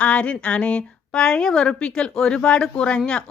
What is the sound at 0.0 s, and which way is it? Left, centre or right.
A woman's voice, left.